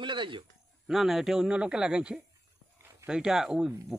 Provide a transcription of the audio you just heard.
লাগাইছো? না না, এটা অন্য লোকে লাগাইছে। তো এটা ওই।